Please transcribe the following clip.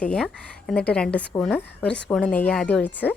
ചെയ്യുക. എന്നിട്ട് 2 spoon, 1 spoon നെയ്യ് ആദ്യം ഒഴിച്ച്.